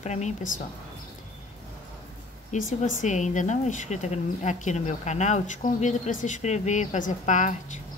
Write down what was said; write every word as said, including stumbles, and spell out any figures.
Para mim, pessoal. E se você ainda não é inscrito aqui no meu canal, te convido para se inscrever, fazer parte.